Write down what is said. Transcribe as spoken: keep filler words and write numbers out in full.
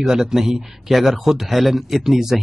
गलत नहीं कि अगर खुद हेलन इतनी।